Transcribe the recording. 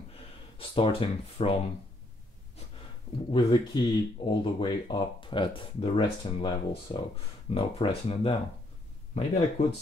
Starting from with the key all the way up at the resting level, so no pressing it down. Maybe I could.